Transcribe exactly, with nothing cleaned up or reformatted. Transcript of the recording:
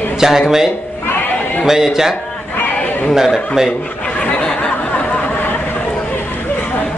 ចាស់ហើយក្មេង ក្មេងឯចាស់ នៅតែក្មេង។